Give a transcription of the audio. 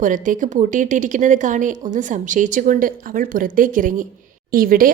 പുറത്തേക്ക് പൂട്ടിയിട്ടിരിക്കുന്നത് കാണെ ഒന്ന് സംശയിച്ചുകൊണ്ട് അവൾ പുറത്തേക്കിറങ്ങി. ഇവിടെ.